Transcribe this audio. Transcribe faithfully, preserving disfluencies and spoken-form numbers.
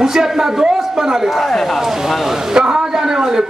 उसे अपना दोस्त बना लेता है। कहाँ जाने वाले?